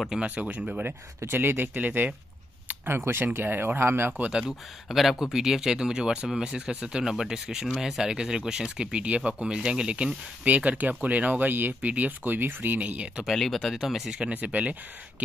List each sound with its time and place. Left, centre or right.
0.2 s speech: right
0.8 s speech: right
2.7 s a sound: right
3.3 s speech: right
4.5 s speech: centre
13.2 s speech: centre
14.3 s speech: right